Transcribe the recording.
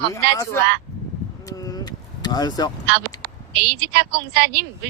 겁나 좋아. 알았어요. 에이지탁공사님.